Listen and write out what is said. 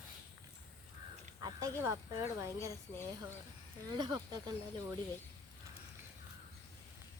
അട്ടയ്ക്ക് പപ്പയോട് ഭയങ്കര സ്നേഹമാണ്. ഞങ്ങളുടെ പപ്പയെ കണ്ടാലും ഓടി വരും.